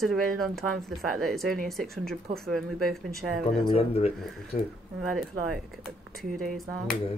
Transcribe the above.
A really long time for the fact that it's only a 600 puffer and we've both been sharing it. I've gone in the end of it too. We've had it for like 2 days now.